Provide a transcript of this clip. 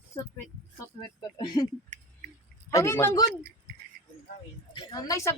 Sutwit, sutwit ko. Hangin Ay, di man. man good. Nanay sa.